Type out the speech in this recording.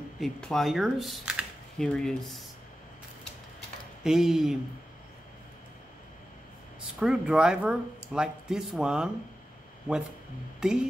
A pliers. Here is a screwdriver like this one with this.